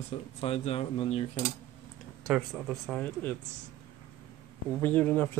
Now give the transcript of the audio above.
It slides out and then you can toast the other side. It's weird enough to